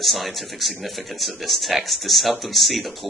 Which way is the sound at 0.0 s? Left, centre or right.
Centre.